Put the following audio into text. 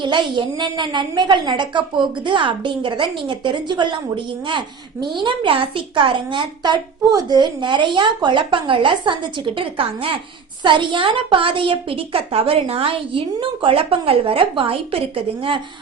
என்னென்ன நன்மைகள் நடக்க போகுது அப்படிங்கிறத நீங்க தெரிஞ்சு கொள்ள முடியுங்க. மீனம் ராசிக்காரங்க தற்போது நிறைய குழப்பங்களை சந்திச்சுக்கிட்டு இருக்காங்க. சரியான பாதையை பிடிக்க தவறுனா இன்னும் குழப்பங்கள் வர வாய்ப்பு இருக்குதுங்க.